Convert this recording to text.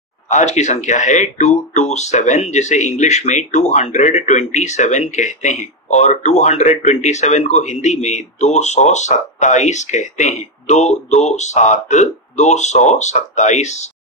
आज की संख्या है 227, जिसे इंग्लिश में 227 कहते हैं और 227 को हिंदी में 227 कहते हैं। 227, 227।